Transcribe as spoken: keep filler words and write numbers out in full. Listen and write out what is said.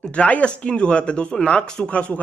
Dry skin जो होता है दोस्तों, नाक सूखा सूखा।